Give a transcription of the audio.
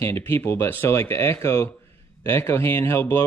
People, but so like the Echo handheld blower.